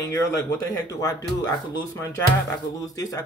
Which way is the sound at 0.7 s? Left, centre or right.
Centre.